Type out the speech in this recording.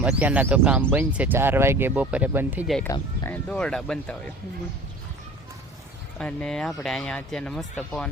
અત્યારના તો કામ બંધ છે, 4 વાગે બપોરે બંધ થઈ જાય કામ. અહીંયા દોરડા બનતા હોય અને આપણે અહીંયા અત્યારના મસ્ત પવન.